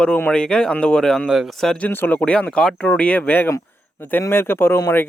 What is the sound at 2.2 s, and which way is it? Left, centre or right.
Speech, left.